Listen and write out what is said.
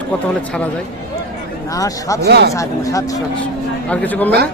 কত হলে ছাড়া যায়? না, 700, 700। আর কিছু কমবে না?